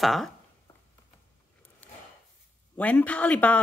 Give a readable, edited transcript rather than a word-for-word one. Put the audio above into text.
When Parlybarla